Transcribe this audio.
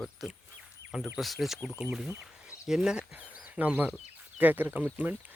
100% கொடுக்க முடியும். என்ன நம்ம கேட்குற கமிட்மெண்ட்.